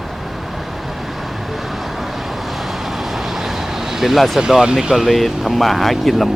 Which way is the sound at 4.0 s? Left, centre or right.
Centre.